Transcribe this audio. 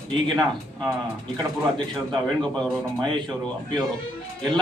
ಈಗಿನ ನಿಕಟಪೂರ್ವ ಅಧ್ಯಕ್ಷರಂತ ವೇಣುಗೋಪಾಲ್ ಅವರು, ನಮ್ಮ ಮಹೇಶ್ ಅವರು, ಅಪ್ಪಿಯವರು ಎಲ್ಲ.